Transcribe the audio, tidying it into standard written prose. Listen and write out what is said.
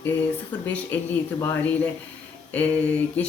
05.50 itibariyle.